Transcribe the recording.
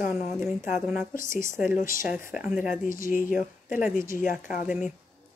Sono diventata una corsista dello chef Andrea Di Giglio della Di Giglio Academy.